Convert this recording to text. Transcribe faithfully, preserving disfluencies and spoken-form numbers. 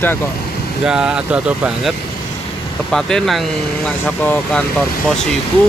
Kok nggak adoh-adoh banget. Tepatnya nang nak saka kantor pos iku.